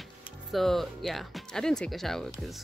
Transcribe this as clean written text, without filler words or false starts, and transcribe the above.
So yeah, I didn't take a shower because